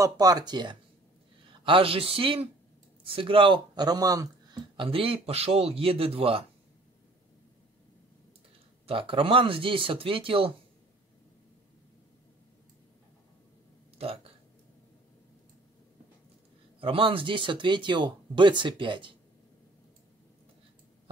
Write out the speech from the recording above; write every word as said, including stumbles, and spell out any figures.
Партия. А жэ семь сыграл Роман. Андрей пошел е дэ два. Так, Роман здесь ответил. Так. Роман здесь ответил бэ цэ пять.